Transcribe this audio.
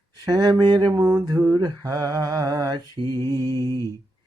শ্যামের মধুর হাসি।